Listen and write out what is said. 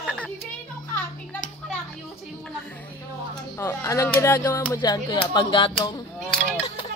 Divino ka. Tingnan mo ka lang. Ayusin mo lang, Divino. Oh, anong ginagawa mo dyan, kuya? Panggatong?